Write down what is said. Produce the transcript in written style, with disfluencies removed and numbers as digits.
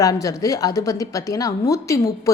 வருது. அது வந்து பார்த்தீங்கன்னா 130.